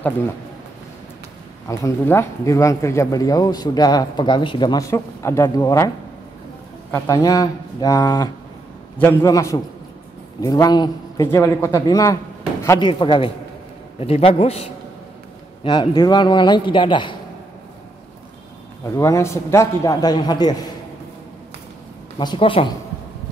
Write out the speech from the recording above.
Bima. Alhamdulillah, di ruang kerja beliau sudah pegawai sudah masuk, ada dua orang. Katanya jam 2 masuk. Di ruang kerja Wali Kota Bima hadir pegawai. Jadi bagus. Ya, di ruang-ruangan lain tidak ada. Ruangan sekda tidak ada yang hadir. Masih kosong.